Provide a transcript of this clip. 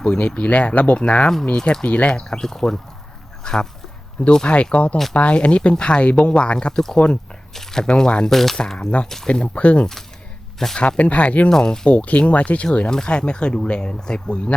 ปุ๋ยในปีแรก ระบบน้ำมีแค่ปีแรกครับทุกคน ครับ ดูไผ่กอต่อไป อันนี้เป็นไผ่บงหวานครับทุกคนไผ่บงหวานเบอร์3เนาะเป็นน้ำผึ้ง นะครับ เป็นไผ่ที่หน่องปลูกทิ้งไว้เฉยๆนะไม่เคยดูแลเลยใส่ปุ๋ย